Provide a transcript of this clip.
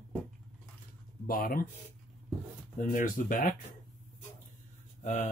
Bottom. Then there's the back.